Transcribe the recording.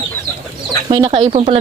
May nakaipon pala.